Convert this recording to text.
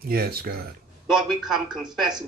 Yes, God. Lord, we come confessing.